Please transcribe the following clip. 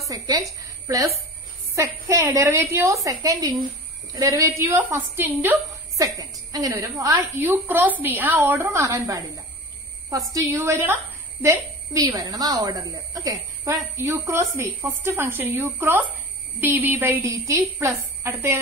Second plus second derivative of second in derivative of first into second, അങ്ങനെ വരും. ആ U cross V, ആ order മാറാൻ പാടില്ല. ഫസ്റ്റ് യു വരണം, then we വരണം, ആ ഓർഡറിൽ. ഓക്കെ, അപ്പൊ u cross v, first function u cross dv by dt plus അടുത്ത.